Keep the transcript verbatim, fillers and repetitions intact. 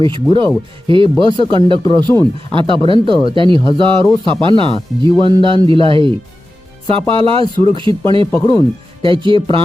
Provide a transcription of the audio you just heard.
रमेश गुरव हे bus conductor असून आतापर्यंत त्यांनी हजारो सापांना जीवनदान दिलं आहे. सापाला सुरक्षितपणे पकडून त्याचे प्राण.